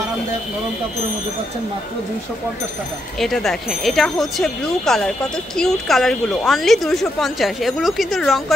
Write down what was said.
আরামদায়ক নরম কাপড়ের মধ্যে পাচ্ছেন মাত্র 250 টাকা। এটা দেখেন, এটা হচ্ছে ব্লু কালার, কত কিউট কালারগুলো, অনলি 250। এগুলো কিন্তু রং।